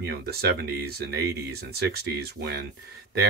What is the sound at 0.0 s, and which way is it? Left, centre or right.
Speech, right.